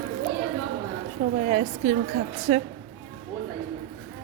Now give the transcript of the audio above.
সবাই আইসক্রিম খাচ্ছে।